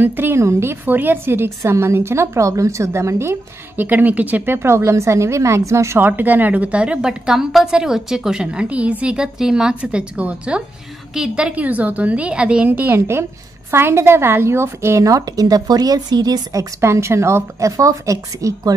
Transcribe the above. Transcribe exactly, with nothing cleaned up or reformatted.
Three నుండి Fourier సిరీస్కి సంబంధించిన problems చూద్దామండి. ఇక్కడ మీకు చెప్పే ప్రాబ్లమ్స్ అనేవి మ్యాక్సిమం షార్ట్గానే అడుగుతారు, బట్ కంపల్సరీ వచ్చే క్వశ్చన్, అంటే ఈజీగా త్రీ మార్క్స్ తెచ్చుకోవచ్చు. ఇద్దరికి యూజ్ అవుతుంది. అదేంటి అంటే find the value of a naught in the Fourier series expansion of f of x equal.